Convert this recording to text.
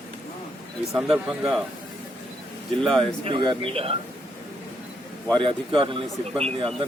ఈ సందర్భంగా జిల్లా ఎస్పీ గారిని, వారి అధికారులని, సిబ్బందిని అందరినీ.